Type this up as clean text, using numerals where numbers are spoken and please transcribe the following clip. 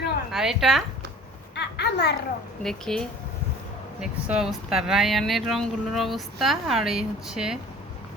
আর এটা আমার রং। দেখি, দেখছো অবস্থা, রায়ানের রংগুলোর অবস্থা। আর এই হচ্ছে।